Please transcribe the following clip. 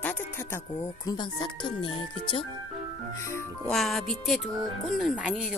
따뜻하다고 금방 싹 텄네. 그죠? 와, 밑에도 꽃눈 많이.